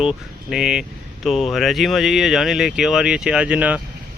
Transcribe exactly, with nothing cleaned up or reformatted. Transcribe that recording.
ને તો હરાજીમાં જઈએ, જાણી લઈએ કેવા રહીએ છે આજના.